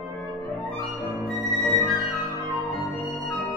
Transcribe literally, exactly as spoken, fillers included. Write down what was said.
(no speech)